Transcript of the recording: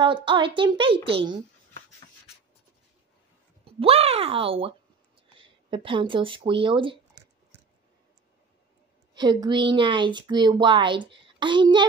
Art and painting. Wow! Rapunzel squealed. Her green eyes grew wide. I never